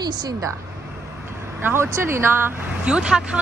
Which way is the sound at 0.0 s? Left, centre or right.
Centre.